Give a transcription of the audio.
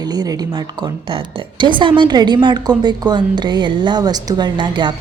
Ready ಮಾಡ್ಕೊತಾ ಇದ್ದೆ. ಪೂಜೆ ಸಾಮಾನು ರೆಡಿ ಮಾಡ್ಕೊಬೇಕು ಅಂದರೆ ಎಲ್ಲ ವಸ್ತುಗಳನ್ನ.